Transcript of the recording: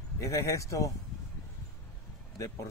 Ese gesto de por